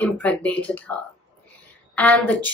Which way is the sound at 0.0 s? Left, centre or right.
Centre.